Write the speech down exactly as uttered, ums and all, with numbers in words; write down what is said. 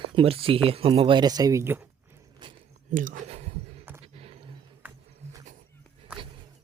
મરચી છે, આમાં વાયરસ આવી ગયો. જો.